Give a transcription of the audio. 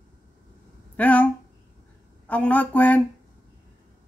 Thấy không? Ông nói quen.